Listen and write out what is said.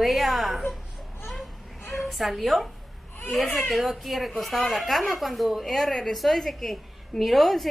Ella salió y él se quedó aquí recostado en la cama. Cuando ella regresó, dice que miró, dice.